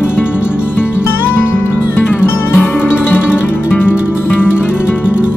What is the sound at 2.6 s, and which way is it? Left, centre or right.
Music, left.